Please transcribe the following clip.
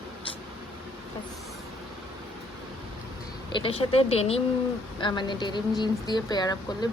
এটার সাথে ডেনিম, মানে ডেনিম জিন্স দিয়ে পেয়ার আপ করলে।